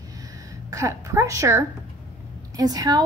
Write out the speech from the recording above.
Cut pressure is how